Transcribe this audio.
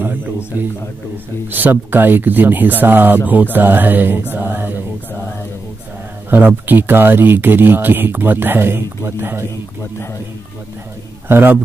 सबका एक दिन हिसाब होता है। रब की कारीगरी की हिकमत है, रब।